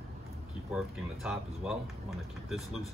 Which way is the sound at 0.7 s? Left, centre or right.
Centre.